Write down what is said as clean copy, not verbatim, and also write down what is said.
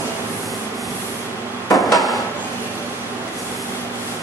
(no speech)